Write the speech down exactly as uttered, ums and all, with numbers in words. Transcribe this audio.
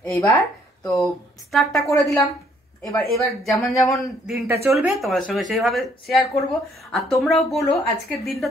এইবার তো স্টার্টটা করে দিলাম। এবার এবার যেমন যেমন দিনটা চলবে তোমাদের সঙ্গে সেইভাবে শেয়ার করব। আর তোমরাও বলো আজকের দিনটা।